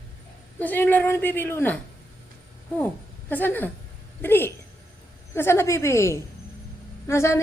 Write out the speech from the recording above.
Nasaan yung laruan ni Baby Luna? Oh, nasaan na? Dali. Nasaan na, baby? Nasaan na?